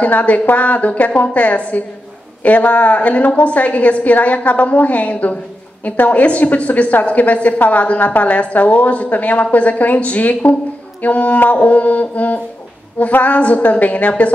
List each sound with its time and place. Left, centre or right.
0.0 s a woman's voice: left